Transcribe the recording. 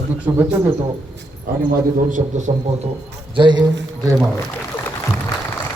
हार्दिक शुभेच्छा देतो आणि माझे दोन शब्द संपवतो. जय हिंद, जय महाराष्ट्र.